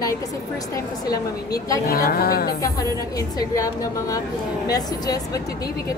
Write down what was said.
Kasi first time ko silang mamimit. Lagi lang kami nagkakaroon ng Instagram ng mga messages. But today we get